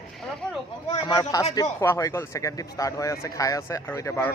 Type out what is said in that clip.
আমাৰ first trip খোৱা হৈ গ'ল, second trip start হৈ আছে, খাই আছে। আৰু এতিয়া 12।